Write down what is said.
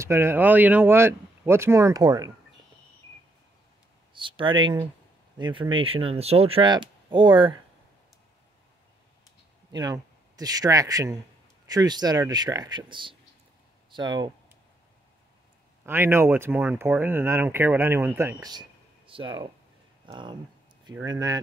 But, well, you know what? What's more important? Spreading the information on the SoulTrap or, you know, distraction, truths that are distractions. So, I know what's more important, and I don't care what anyone thinks. So, if you're in that